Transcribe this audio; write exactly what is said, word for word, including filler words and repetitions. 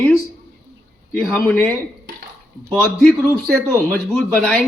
कि हम उन्हें बौद्धिक रूप से तो मजबूत बनाएंगे।